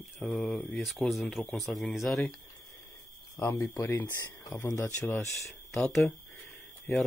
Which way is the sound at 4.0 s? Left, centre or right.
Left.